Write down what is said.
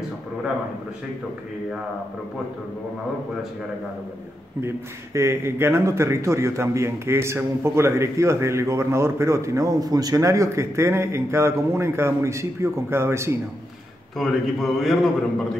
Esos programas y proyectos que ha propuesto el gobernador puedan llegar a cada localidad. Bien, ganando territorio también, que es un poco las directivas del gobernador Perotti, ¿no? Funcionarios que estén en cada comuna, en cada municipio, con cada vecino. Todo el equipo de gobierno, pero en particular.